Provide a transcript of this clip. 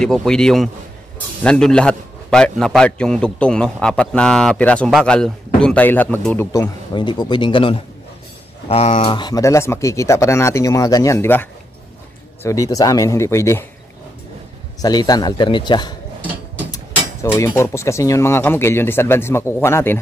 Hindi po pwede yung nandun lahat part na part yung dugtong, no? Apat na pirasong bakal, doon tayo lahat magdudugtong. So, hindi po pwedeng ganun. Madalas makikita pa rin natin yung mga ganyan, di ba? So dito sa amin hindi pwede. Salitan, alternate siya. So yung purpose kasi yun mga kamukil, yung disadvantage makukuha natin.